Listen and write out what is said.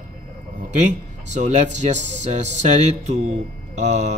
Okay, so let's just set it to